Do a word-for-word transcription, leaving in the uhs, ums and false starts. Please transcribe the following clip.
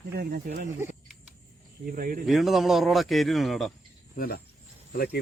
ഈ ബ്രൈഡ്. വീണ്ടും നമ്മൾ ഒരെണ്ണോടെ കയറ്റിയിട്ടുണ്ട് കേട്ടോ. ഇതുണ്ടാ നല്ല.